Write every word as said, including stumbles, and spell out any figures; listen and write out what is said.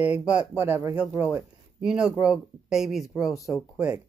But whatever, he'll grow it. You know, grow babies grow so quick.